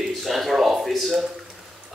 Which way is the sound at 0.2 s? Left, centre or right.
Centre.